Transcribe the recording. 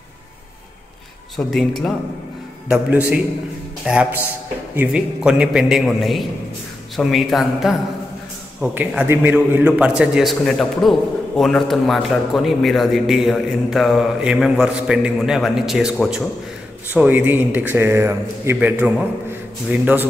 So దీంట్లో WC, taps ఇవి కొన్ని పెండింగ్ ఉన్నాయి. సో మిగతా అంతా ఓకే. అది మీరు ఇల్లు పర్చేజ్ చేసుకునేటప్పుడు ఓనర్తో మాట్లాడుకొని మీరు అది ఎంత ఏమేం వర్క్స్ పెండింగ్ ఉన్నాయి అవన్నీ చేసుకోవచ్చు. సో ఇది ఇంటికి ఈ బెడ్రూము విండోస్.